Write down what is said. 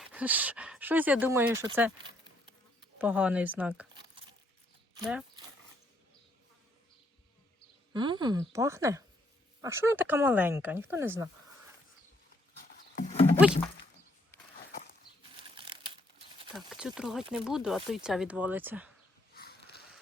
Щось я думаю, що це поганий знак. Да? Пахне. А що вона така маленька? Ніхто не знає. Ой! Так, цю трогати не буду, а то й ця відвалиться.